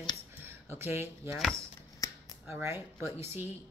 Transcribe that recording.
Okay, yes. All right. But you see,